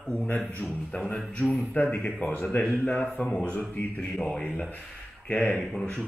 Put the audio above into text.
Un'aggiunta di che cosa? Del famoso tea tree oil, che è riconosciuto.